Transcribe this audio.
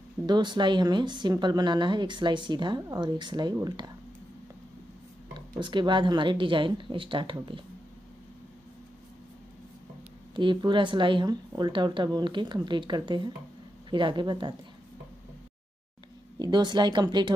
दो सिलाई हमें सिंपल बनाना है, एक सिलाई सीधा और एक सिलाई उल्टा। उसके बाद हमारी डिजाइन स्टार्ट होगी। तो ये पूरा सिलाई हम उल्टा उल्टा बुन के कंप्लीट करते हैं, फिर आगे बताते हैं। ये दो सिलाई कंप्लीट।